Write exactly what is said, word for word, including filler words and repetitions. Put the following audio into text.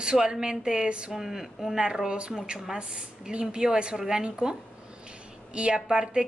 Usualmente es un, un arroz mucho más limpio, es orgánico. Y aparte